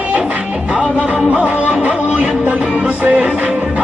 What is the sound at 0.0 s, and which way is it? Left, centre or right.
Music, right.